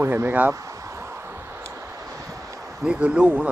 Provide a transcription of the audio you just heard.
คุณเห็นไหมครับ นี่คือลูกของ